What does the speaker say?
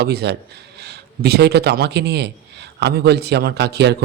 Officer, বিষয়টা তো আমাকে নিয়ে। আমি বলছি আমার কাকি আর।